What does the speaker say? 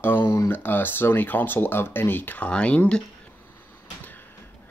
Own a Sony console of any kind.